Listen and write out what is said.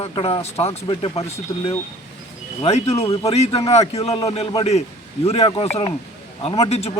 అక్కడ స్టాక్స్ పెట్టే పరిస్థితులు లేవు. రైతులు విపరీతంగా క్యూలలో నిలబడి యూరియా కోసం అలమటించిపోయి.